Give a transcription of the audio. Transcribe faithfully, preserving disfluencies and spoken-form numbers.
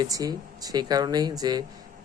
সেই কারণেই যে।